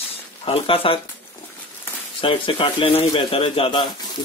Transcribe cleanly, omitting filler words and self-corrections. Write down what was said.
हल्का सा साइड से काट लेना ही बेहतर है, ज्यादा।